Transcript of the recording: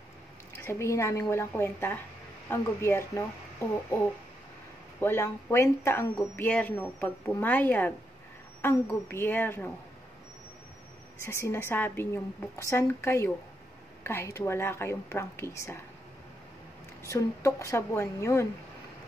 Sabihin namin walang kwenta ang gobyerno? Oo. Walang kwenta ang gobyerno pag pumayag ang gobyerno sa sinasabi niyong buksan kayo kahit wala kayong prangkisa. Suntok sa buwan yun.